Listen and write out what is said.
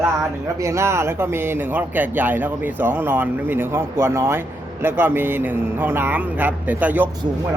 ลาหนึ่งระเบียงหน้า แล้วก็มีหนึ่งห้องแขกใหญ่แล้วก็มีสองห้องนอนแล้วมีหนึ่งห้องครัวน้อย แล้วก็มีหนึ่งห้องน้ำครับ แต่ถ้ายกสูงไว้